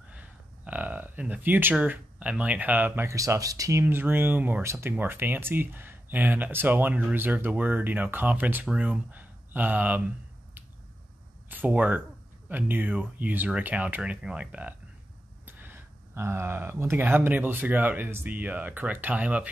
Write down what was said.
In the future, I might have Microsoft's Teams Room or something more fancy. And so I wanted to reserve the word, conference room for a new user account or anything like that. One thing I haven't been able to figure out is the correct time up